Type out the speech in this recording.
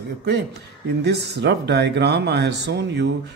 Okay, in this rough diagram I have shown you